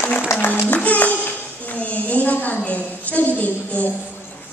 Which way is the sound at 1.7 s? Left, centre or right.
Left.